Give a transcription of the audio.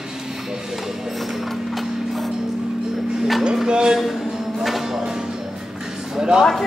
Doing good. Set up.